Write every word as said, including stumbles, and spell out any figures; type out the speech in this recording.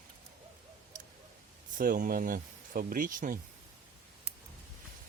Це у мене фабричний.